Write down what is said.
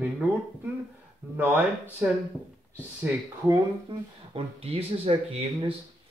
Minuten, 19 Sekunden und dieses Ergebnis